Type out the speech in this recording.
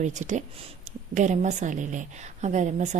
ഒഴിച്ചിട്ട് ഗരം മസാലയില്ലേ, ആ ഗരം മസാല.